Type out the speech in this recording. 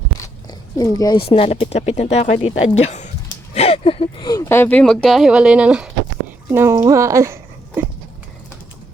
Yun guys, nalapit-lapit na tayo kay Tita Jo. Kami po yung magkahiwalay na ng nangunguhaan.